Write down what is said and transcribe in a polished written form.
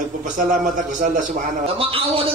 Nagpapasalamat ako sa Allah Subhanahu wa Maawa.